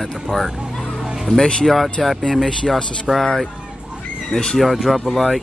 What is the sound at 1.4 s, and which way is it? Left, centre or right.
Speech, centre.